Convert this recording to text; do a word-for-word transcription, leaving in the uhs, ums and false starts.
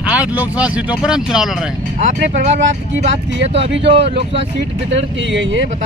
आठ लोकसभा सीटों पर हम चुनाव लड़ रहे हैं। आपने परिवारवाद की बात की है, तो अभी जो लोकसभा सीट वितरण की गई है बता।